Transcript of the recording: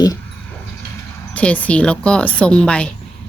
เฉดสีแล้วก็ทรงใบ